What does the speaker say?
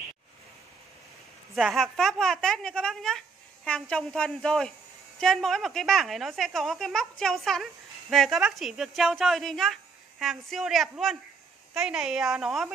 Giả hạc Pháp hoa Tết nha các bác nhá. Hàng trồng thuần rồi. Trên mỗi một cái bảng này nó sẽ có cái móc treo sẵn. Về các bác chỉ việc treo chơi thôi nhá. Hàng siêu đẹp luôn. Cây này nó.